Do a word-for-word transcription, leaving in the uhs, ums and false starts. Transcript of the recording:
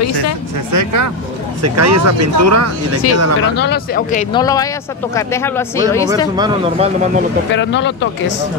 ¿Oíste? Se, se seca, se cae esa pintura y le queda la sí, pero marca. No lo sé. Ok, no lo vayas a tocar, déjalo así, ¿oíste? Puede Mover su mano normal, nomás no lo toques. Pero no lo toques.